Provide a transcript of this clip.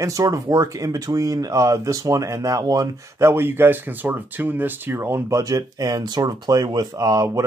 And sort of work in between this one and that one. That way you guys can sort of tune this to your own budget and sort of play with whatever.